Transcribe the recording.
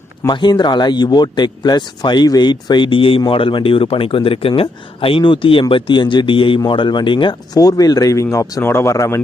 மஹேந்திரால Yuvo Tech Plus 585 DI model வண்டி விற்பனைக்கு வந்திருக்குங்க. 585 DI model வண்டிங்க. 4 வீல் டிரைவிங் ஆப்ஷனோட வர்ற வண்டி.